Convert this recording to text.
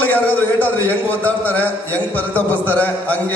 ಯಾರಾದ್ರೂ ಏಟಾದ್ರೆ ಹೆಂಗ್ ಒದ್ದಾಡ್ತಾರೆ, ಹೆಂಗ್ ಪರಿತಪಿಸ್ತಾರೆ, ಹಂಗೆ.